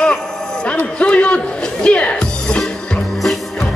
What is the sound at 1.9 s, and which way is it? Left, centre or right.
Music, left.